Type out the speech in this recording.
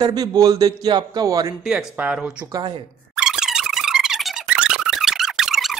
भी बोल दे कि आपका वारंटी एक्सपायर हो चुका है।